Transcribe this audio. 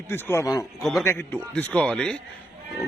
తీసుకోవాలి మనం, కొబ్బరికాయ కిట్టు తీసుకోవాలి.